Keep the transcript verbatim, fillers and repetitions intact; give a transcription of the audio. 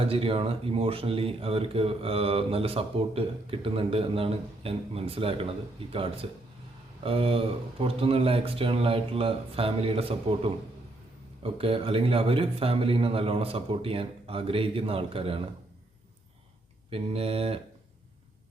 സാഹചര്യമാണ്. ഇമോഷണലി അവർക്ക് ആ, നല്ല സപ്പോർട്ട് കിട്ടുന്നുണ്ട് എന്നാണ് ഞാൻ മനസ്സിലാക്കുന്നത്. ഈ കാർഡ്സ് പുറത്തുനിന്നുള്ള എക്സ്റ്റേണൽ ആയിട്ടുള്ള ഫാമിലിയുടെ സപ്പോർട്ടും ഒക്കെ, അല്ലെങ്കിൽ അവർ ഫാമിലീനെ നല്ലോണം സപ്പോർട്ട് ചെയ്യാൻ ആഗ്രഹിക്കുന്ന ആൾക്കാരാണ്. പിന്നെ.